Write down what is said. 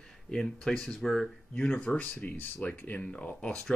In places where universities, like in Australia,